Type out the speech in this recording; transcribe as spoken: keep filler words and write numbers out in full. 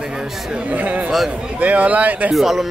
Nigga and shit, but fuck it. They don't like that. Follow me.